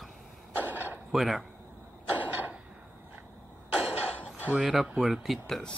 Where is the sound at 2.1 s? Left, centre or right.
Right.